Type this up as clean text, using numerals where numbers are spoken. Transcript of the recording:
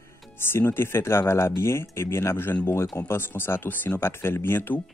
Si nou te fè travay la byen, ebyen n ap jwenn bon rekonpans, konsa tou si nou pa t fè l byen tou.